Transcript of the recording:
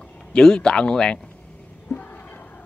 Dữ tợn luôn các bạn.